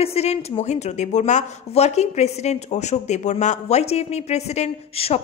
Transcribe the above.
President Mohendra Debbarma, Working President Ashok Debbarma, YTF ni President.